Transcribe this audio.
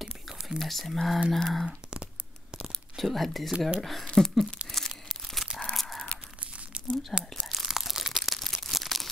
Típico fin de semana. You got this girl. Ah, vamos a verlas.